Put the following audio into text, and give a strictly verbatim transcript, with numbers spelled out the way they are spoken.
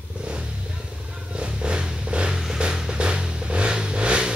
(no speech)